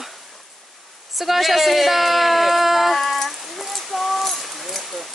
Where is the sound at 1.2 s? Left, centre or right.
Centre.